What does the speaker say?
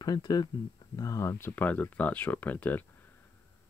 Printed? No, I'm surprised it's not short printed.